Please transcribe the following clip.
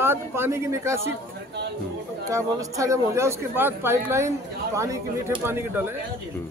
बाद पानी की निकासी का व्यवस्था जब हो जाए उसके बाद पाइपलाइन पानी की, मीठे पानी की डले।